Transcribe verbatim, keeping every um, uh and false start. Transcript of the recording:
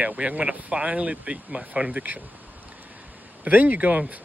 Yeah, we are gonna finally beat my phone addiction. But then you go and